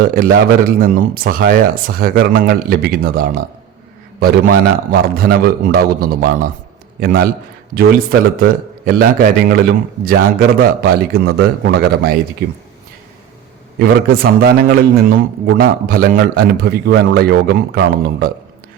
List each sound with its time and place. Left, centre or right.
0.0 s a man's voice: right
13.7 s a man's voice: right